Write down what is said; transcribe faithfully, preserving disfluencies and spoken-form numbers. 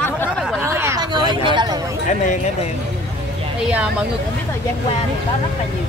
Không có nói mày quỷ nha. Em hiền, em hiền. Thì uh, mọi người cũng biết thời gian qua thì có rất là nhiều.